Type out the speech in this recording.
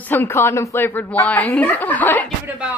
Some condom flavored wine. Give it about